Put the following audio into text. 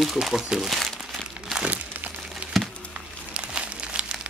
Посилок.